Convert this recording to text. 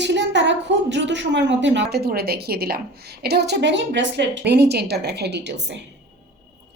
ছিলেন তারা খুব দ্রুত সময়ের মধ্যে নতে ধরে দেখিয়ে দিলাম। এটা হচ্ছে বেনি ব্রেসলেট, বেনি চেনটা দেখায় ডিটেলসে।